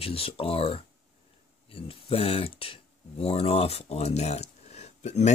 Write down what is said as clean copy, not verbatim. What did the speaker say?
Are in fact worn off on that. But